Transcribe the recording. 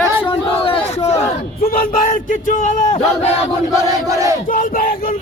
Action to action. Suman ভাইয়ের কিছু হলে জ্বলবে আগুন করে করে। জ্বলবে আগুন।